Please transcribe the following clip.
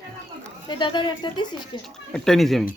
এই দাদার একটা দিছিস কি? একটাই নিয়েছি আমি।